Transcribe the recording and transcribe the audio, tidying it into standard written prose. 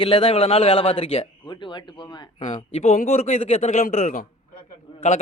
இல்லை தான் இவ்வளோ நாள் வேலை பார்த்துருக்கிய. கூட்டு ஓட்டு போவேன். இப்போ உங்கள் ஊருக்கும் இதுக்கு எத்தனை கிலோமீட்டர் இருக்கும்?